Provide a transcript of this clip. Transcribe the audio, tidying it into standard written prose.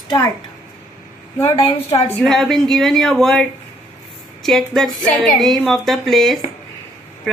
Start. Your time starts now. You have been given your word. Check the name of the place.